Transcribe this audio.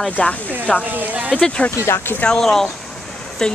A duck. It's a turkey duck. He's got a little thing.